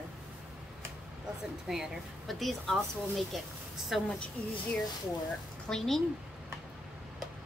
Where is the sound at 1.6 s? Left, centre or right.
Centre.